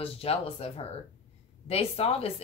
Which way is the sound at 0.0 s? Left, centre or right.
Left.